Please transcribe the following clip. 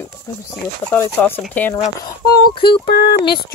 I thought I saw some tan around. Oh, Cooper, Mr.